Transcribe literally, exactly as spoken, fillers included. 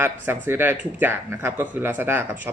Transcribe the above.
สั่งซื้อได้ทุกอย่างนะครับ ก็คือ Lazada กับ